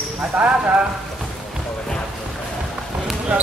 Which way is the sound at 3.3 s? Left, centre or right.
Right.